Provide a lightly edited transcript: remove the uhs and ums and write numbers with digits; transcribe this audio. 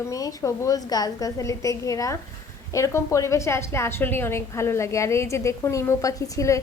সবুজ গাছগাছালিতে ঘেরা, এরকম পরিবেশে আসলে আসলেই অনেক ভালো লাগে। আর এই যে দেখুন ইমু পাখি ছিল।